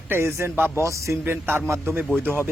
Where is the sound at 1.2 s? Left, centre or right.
Right.